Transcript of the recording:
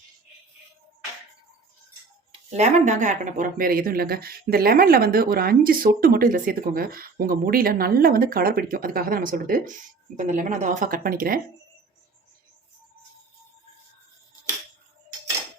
Lemon தாங்க add பண்ண போகிறோம், வேறு எதுவும் இல்லைங்க. இந்த லெமனில் வந்து ஒரு 5 சொட்டு மட்டும் இதில் சேர்த்துக்கோங்க. உங்கள் முடியில நல்லா வந்து கலர் பிடிக்கும். அதுக்காக தான் நம்ம சொல்கிறது. இப்போ இந்த லெமன் வந்து ஆஃபாக கட் பண்ணிக்கிறேன்.